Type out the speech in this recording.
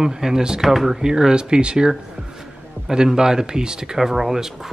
And this cover here, this piece here, I didn't buy the piece to cover all this.